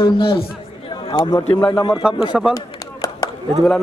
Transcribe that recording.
19। आफ्नो टिमलाई नम्बर थप्न सफल। यति बेला।